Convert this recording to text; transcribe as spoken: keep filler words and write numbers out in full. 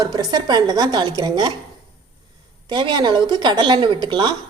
ஒரு ப்ரெஷர் பேனில் தான் தாளிக்கிறேங்க. தேவையான அளவுக்கு கடலெண்ணெய் விட்டுக்கலாம்.